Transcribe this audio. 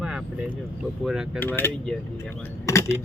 આપણે જો બપોરા કરવા આવી ગયા છીએ. એમાં દૂધી.